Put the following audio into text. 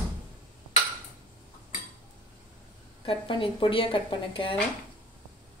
Cut பண்ணி பொடியாக cut பண்ண கேரட்.